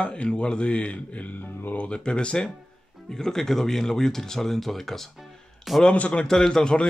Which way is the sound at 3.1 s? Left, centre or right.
Centre.